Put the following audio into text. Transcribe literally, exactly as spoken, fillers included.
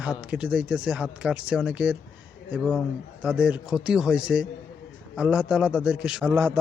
হাত কেটে যাইতেছে, হাত কাটছে অনেকের এবং তাদের ক্ষতিও হয়েছে। আল্লাহ তাআলা তাদেরকে আল্লাহ।